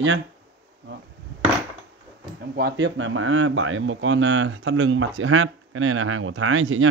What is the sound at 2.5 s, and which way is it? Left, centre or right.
Speech, right.